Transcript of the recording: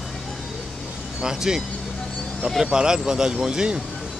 Martim, tá preparado para andar de bondinho?